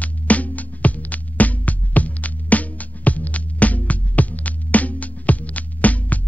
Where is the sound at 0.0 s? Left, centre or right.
Left.